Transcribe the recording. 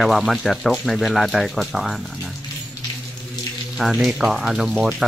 ว่ามันจะตกในเวลาใดก็เต้าอั้นนะ อันนี้ก็อนุโมท